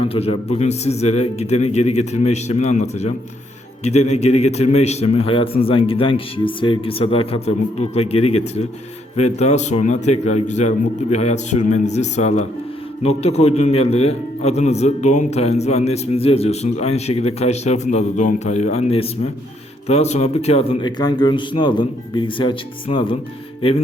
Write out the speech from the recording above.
Hoca, bugün sizlere gideni geri getirme işlemini anlatacağım. Gideni geri getirme işlemi hayatınızdan giden kişiyi sevgi, sadakat ve mutlulukla geri getirir ve daha sonra tekrar güzel, mutlu bir hayat sürmenizi sağlar. Nokta koyduğum yerlere adınızı, doğum tarihinizi ve anne isminizi yazıyorsunuz. Aynı şekilde karşı tarafın da adı, doğum tarihi ve anne ismi. Daha sonra bu kağıdın ekran görüntüsünü alın, bilgisayar çıktısını alın. Evin